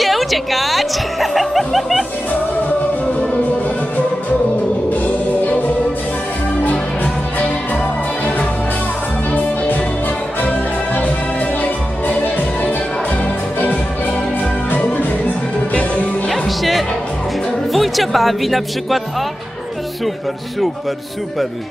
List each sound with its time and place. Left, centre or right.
0.0 s speech: centre
5.0 s music: left
10.4 s music: left
12.2 s music: left
16.3 s music: centre
17.7 s speech: centre